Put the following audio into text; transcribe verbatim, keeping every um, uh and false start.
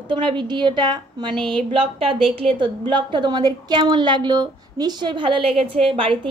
তোমরা ভিডিওটা মানে ব্লগটা দেখলে, তো ব্লগটা তোমাদের কেমন লাগলো? নিশ্চয়ই ভালো লেগেছে। বাড়িতে।